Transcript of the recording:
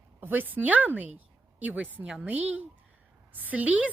Весняний і весняний, сліз.